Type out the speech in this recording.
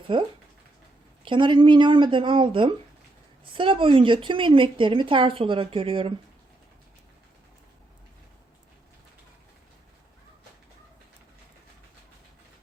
Kenar ilmeğini örmeden aldım. Sıra boyunca tüm ilmeklerimi ters olarak örüyorum.